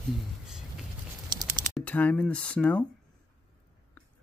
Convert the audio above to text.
Good time in the snow?